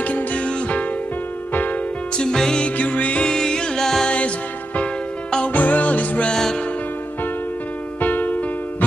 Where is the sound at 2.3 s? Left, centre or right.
Centre.